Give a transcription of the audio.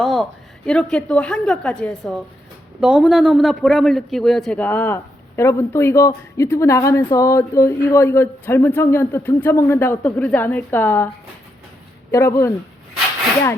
이렇게 또 한과까지 해서 너무나 너무나 보람을 느끼고요. 제가 여러분 또 이거 유튜브 나가면서 또 이거 젊은 청년 또 등쳐먹는다고 또 그러지 않을까. 여러분 그게 아니에요.